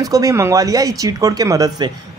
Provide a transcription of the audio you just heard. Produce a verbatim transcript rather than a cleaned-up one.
को भी मंगवा लिया इस चीट कोड के मदद से।